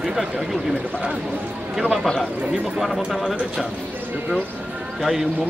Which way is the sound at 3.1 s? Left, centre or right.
Centre.